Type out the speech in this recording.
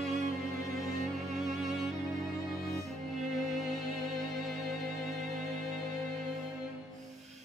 (no speech)